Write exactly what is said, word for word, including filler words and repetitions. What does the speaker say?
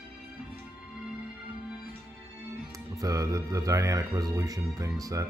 With the, the, the dynamic resolution thing set.